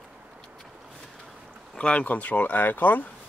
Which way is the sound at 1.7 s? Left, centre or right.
Left.